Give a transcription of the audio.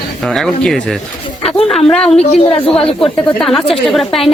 এখন কি হয়েছে? এখন আমরা অনেকদিন ধরে যোগাযোগ করতে করতে আনার চেষ্টা করে পাই না।